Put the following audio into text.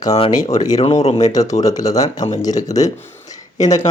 காணி ஒரு 200 மீட்டர் தூரத்தில் தான் அமைஞ்சிருக்குது. இந்த.